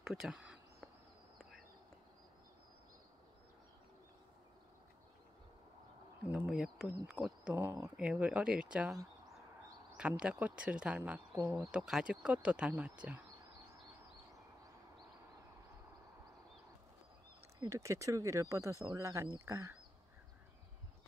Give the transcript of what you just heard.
예쁘죠? 너무 예쁜 꽃도 어릴 적 감자꽃을 닮았고 또 가지꽃도 닮았죠. 이렇게 줄기를 뻗어서 올라가니까.